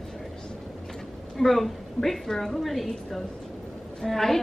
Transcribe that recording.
First. Bro, be for real, who really eats those? I eat.